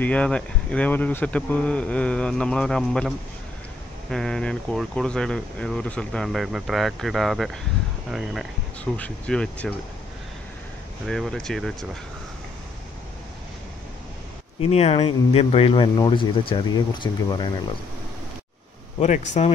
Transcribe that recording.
ചെയ്യാതെ ഇതേപോലൊരു സെറ്റപ്പ് നമ്മളൊരു അമ്പലം ഞാൻ കോഴിക്കോട് സൈഡ് ഏതോ ഒരു സ്ഥലത്ത് കണ്ടായിരുന്നു, ട്രാക്ക് ഇടാതെ അങ്ങനെ സൂക്ഷിച്ച് വെച്ചത്, അതേപോലെ ചെയ്ത് വെച്ചതാണ്. ഇനിയാണ് ഇന്ത്യൻ റെയിൽവേ എന്നോട് ചെയ്ത ചതിയെക്കുറിച്ച് എനിക്ക് പറയാനുള്ളത്. ഒരു എക്സാം.